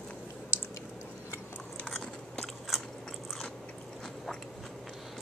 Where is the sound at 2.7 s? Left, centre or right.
Centre.